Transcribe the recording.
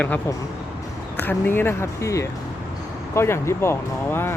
ครับผม คันนี้นะครับพี่ ก็อย่างที่บอกเนาะว่า